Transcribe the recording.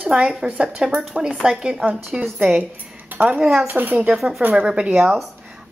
Tonight for September 22nd on Tuesday, I'm going to have something different from everybody else.